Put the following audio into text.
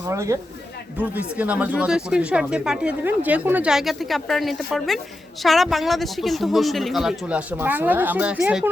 ভালো লাগে দ্রুত স্ক্রিন নাম্বার যোগাযোগ করে নিতে হবে। স্ক্রিনশট দিয়ে পাঠিয়ে দেবেন, যে কোনো জায়গা থেকে আপনারা নিতে পারবেন। সারা বাংলাদেশে কিন্তু হোম ডেলিভারি। চলে আসে মাশাআল্লাহ। আমরা এক সাইড।